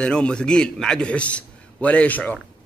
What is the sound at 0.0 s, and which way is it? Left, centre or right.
A man's voice, centre.